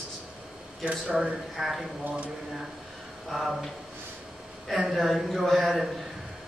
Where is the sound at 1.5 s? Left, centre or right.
Centre.